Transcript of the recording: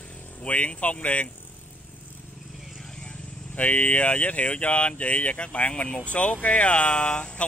huyện Phong Điền. Thì giới thiệu cho anh chị và các bạn mình một số cái thông.